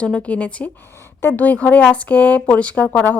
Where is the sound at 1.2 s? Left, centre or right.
Left.